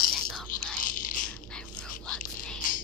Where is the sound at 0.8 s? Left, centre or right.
Left.